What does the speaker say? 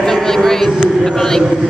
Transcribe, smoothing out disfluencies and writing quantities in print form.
I feel really great. I finally